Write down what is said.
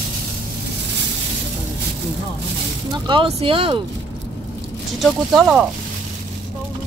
Nó có xíu. Chỉ cho cô tớ rồi.